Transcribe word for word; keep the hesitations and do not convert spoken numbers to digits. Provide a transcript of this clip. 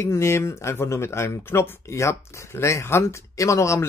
Nehmen, einfach nur mit einem Knopf. Ihr habt die Hand immer noch am